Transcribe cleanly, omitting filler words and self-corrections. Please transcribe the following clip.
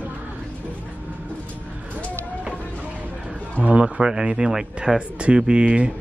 I'll look for anything like test tubey.